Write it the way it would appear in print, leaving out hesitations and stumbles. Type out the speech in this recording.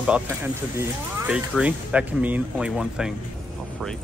About to enter the bakery. That can mean only one thing, a free.